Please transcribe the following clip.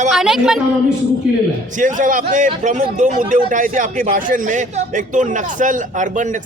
अनेक हे काम आम्ही सुरू केलेलं आहे. सीएम साहब, आपने प्रमुख दो मुद्दे उठाए थे आपके भाषण में, एक तो नक्सल, अर्बन।